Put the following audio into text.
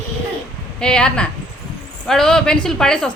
ఏ యార్నా, వాడు పెన్సిల్ పడేసి.